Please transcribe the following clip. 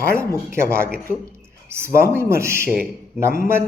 ಬಹಳ ಮುಖ್ಯವಾಗಿತ್ತು ಸ್ವವಿಮರ್ಶೆ. ನಮ್ಮನ್ನು.